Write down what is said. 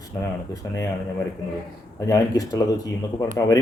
കൃഷ്ണനെയാണ് ഞാൻ വരയ്ക്കുന്നത്, അത് ഞാൻ എനിക്കിഷ്ടമുള്ളത് ചെയ്യുന്നൊക്കെ പറഞ്ഞിട്ട് അവരെ.